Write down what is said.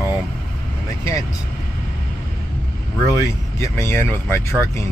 Home, and they can't really get me in with my trucking.